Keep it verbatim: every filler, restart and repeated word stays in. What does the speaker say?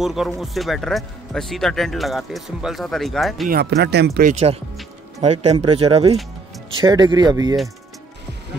करूँ, उससे बेटर है भाई सीधा टेंट लगाते हैं, सिंपल सा तरीका है। यहाँ पे ना टेम्परेचर भाई, टेम्परेचर अभी छः डिग्री अभी है।